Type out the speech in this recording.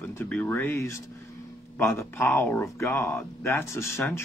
And to be raised by the power of God. That's essential.